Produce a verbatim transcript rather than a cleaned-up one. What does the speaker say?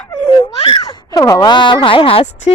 বাবা, ভাই হাসছে।